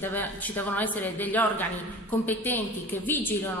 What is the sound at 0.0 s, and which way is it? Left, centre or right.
A woman's voice, centre.